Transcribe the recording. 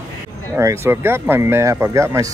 All right, so I've got my map, I've got my